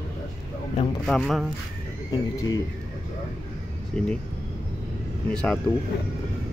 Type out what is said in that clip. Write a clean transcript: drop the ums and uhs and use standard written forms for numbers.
Yang pertama ini di sini, ini satu.